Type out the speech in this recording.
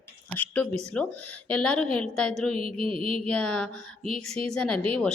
ಅಷ್ಟು ಬಿಸಿಲು. ಎಲ್ಲರೂ ಹೇಳ್ತಾಯಿದ್ರು ಈಗ ಸೀಸನಲ್ಲಿ.